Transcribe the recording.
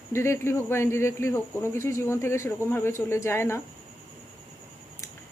Directly হোক বা indirectly হোক, কোনো কিছু জীবন থেকে সেরকমভাবে চলে যায় না।